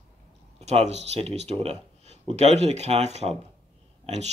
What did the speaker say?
The father said to his daughter, "We'll go to the car club and